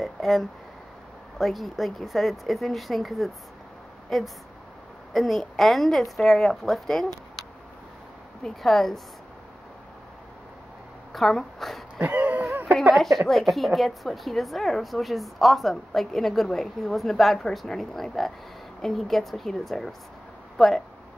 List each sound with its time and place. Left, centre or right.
0.0 s a woman's voice: centre
8.5 s a woman's voice: centre
11.1 s a woman's voice: centre
12.0 s a sound: centre
12.9 s a woman's voice: centre